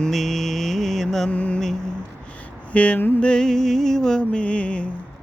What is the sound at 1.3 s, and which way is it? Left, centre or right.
Mantra, left.